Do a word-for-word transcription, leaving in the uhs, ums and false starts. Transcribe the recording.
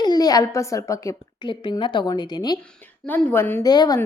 ಇಲ್ಲಿ ಅಲ್ಪ ಸ್ವಲ್ಪ ಕ್ಲಿಪ್ ಕ್ಲಿಪ್ಪಿಂಗ್ನ ತೊಗೊಂಡಿದ್ದೀನಿ. ನಂದು ಒಂದೇ ಒಂದು.